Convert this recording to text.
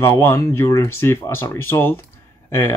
1, you receive as a result.